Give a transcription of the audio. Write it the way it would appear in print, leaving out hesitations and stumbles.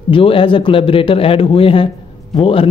जो as a collaborator add हुए हैं वो।